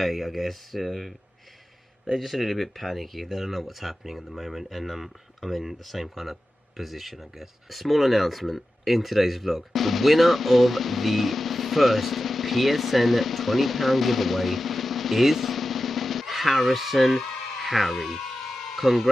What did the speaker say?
I guess. They're just a little bit panicky. They don't know what's happening at the moment, and I'm in the same kind of position, I guess. A small announcement in today's vlog. The winner of the first PSN £20 giveaway is Harrison Harry.